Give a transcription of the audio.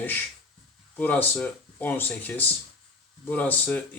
5, burası 18, burası.